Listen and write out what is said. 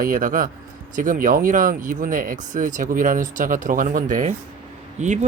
y에다가 지금 0이랑 2분의 x제곱이라는 숫자가 들어가는 건데 2분.